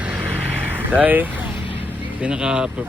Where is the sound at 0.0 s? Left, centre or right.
Right.